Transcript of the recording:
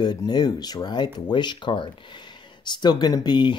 Good news, right? The wish card. Still going to be